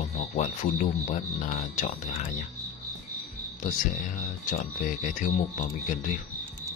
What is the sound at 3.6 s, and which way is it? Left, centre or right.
Speech, left.